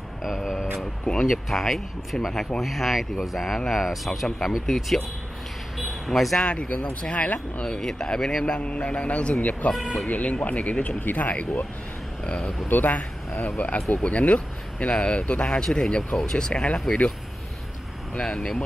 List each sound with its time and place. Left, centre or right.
0.2 s a sound: centre
1.2 s speech: centre
5.8 s a sound: centre
6.4 s speech: left
7.6 s speech: centre
8.5 s speech: left
12.6 s speech: left; by 16.8 s centre
18.2 s speech: centre